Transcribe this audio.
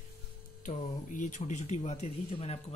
तो ये छोटी छोटी बातें थी जो मैंने आपको।